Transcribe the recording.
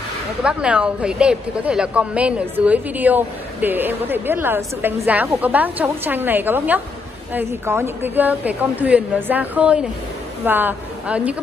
Các bác nào thấy đẹp thì có thể là comment ở dưới video để em có thể biết là sự đánh giá của các bác cho bức tranh này các bác nhé. Đây thì có những cái con thuyền nó ra khơi này, và như các